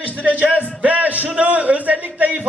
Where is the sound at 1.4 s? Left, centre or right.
Right.